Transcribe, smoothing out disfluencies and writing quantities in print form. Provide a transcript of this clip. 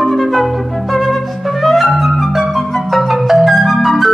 (no speech)